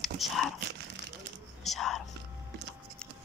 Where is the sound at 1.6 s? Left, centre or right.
Centre.